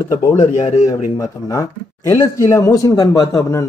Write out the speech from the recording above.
அடுத்த பவுலர் யாரு அப்படின்னு பார்த்தோம்னா எல்எஸ்ஜியில் மோசின் கான் பார்த்தோம் அப்படின்னா.